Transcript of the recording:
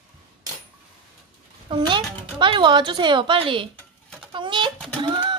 형님? 빨리 와주세요, 빨리. 형님?